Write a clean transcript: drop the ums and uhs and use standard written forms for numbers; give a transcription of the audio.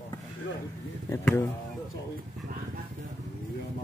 Ya, bro.